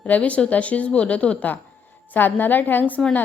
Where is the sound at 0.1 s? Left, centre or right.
Left.